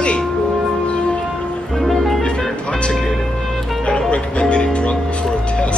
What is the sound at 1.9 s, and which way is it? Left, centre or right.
Music, centre.